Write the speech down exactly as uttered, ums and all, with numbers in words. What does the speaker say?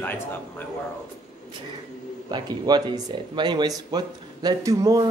Lights up my world. Like what he said. But anyways, what? Let's do more.